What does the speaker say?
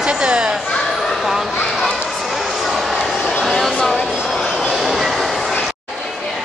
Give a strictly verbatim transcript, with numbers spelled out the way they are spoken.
Is that the Bon Brontosaurus? I don't know.